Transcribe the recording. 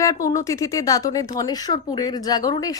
পুণ্যতিথিতে দাঁতনের ধনেশ্বরপুরের জাগরণের।